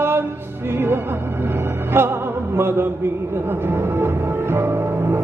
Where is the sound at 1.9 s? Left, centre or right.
Right.